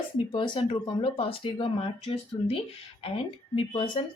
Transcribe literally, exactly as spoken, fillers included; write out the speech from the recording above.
మీ person రూపంలో పాజిటివ్గా మార్చేస్తుంది. And me person.